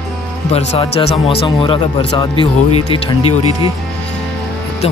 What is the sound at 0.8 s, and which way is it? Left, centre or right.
Speech, left.